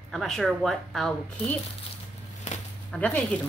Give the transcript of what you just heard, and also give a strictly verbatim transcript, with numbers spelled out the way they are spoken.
I'm not sure what I will keep. I'm definitely gonna keep the